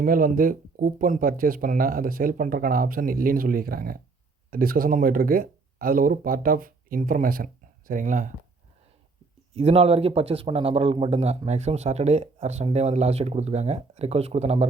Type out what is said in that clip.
இனிமேல் வந்து coupon purchase பண்ணுனா அதை சேல் பண்ணுறதுக்கான ஆப்ஷன் இல்லைன்னு சொல்லியிருக்கிறாங்க. டிஸ்கஷன் தான் போயிட்டுருக்கு. அதில் ஒரு part of information, சரிங்களா? இது நாள் வரைக்கும் பர்ச்சேஸ் பண்ண நபர்களுக்கு மட்டும்தான். Maximum Saturday R Sunday வந்து லாஸ்ட் டேட் கொடுத்துருக்காங்க. ரிக்வஸ்ட் கொடுத்த நபர்.